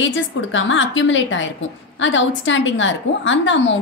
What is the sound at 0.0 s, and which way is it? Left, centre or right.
A woman's voice, left.